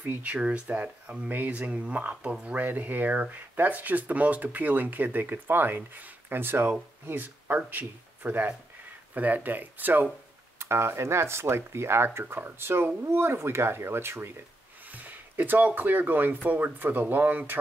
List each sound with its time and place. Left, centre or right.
0.0 s speech: right
10.6 s speech: right
14.9 s speech: right